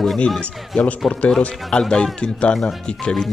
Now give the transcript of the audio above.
Juveniles y a los porteros Aldair Quintana y Kevin.